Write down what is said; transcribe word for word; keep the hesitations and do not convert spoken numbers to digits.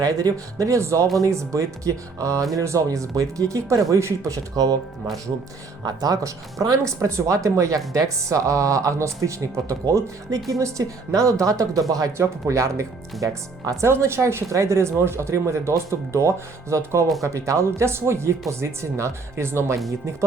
Трейдерів нереалізовані збитки, а, нереалізовані збитки, яких перевищують початкову маржу. А також Primex працюватиме як DEX а, агностичний протокол ліквідності на додаток до багатьох популярних DEX. А це означає, що трейдери зможуть отримати доступ до додаткового капіталу для своїх позицій на різноманітних.